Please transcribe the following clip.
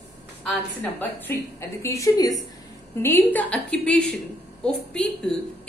Answer number 3. And the question is, name the occupation of people